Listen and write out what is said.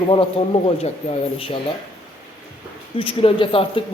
Kurbana tonluk olacak bir hayvan inşallah. 3 gün önce tarttık.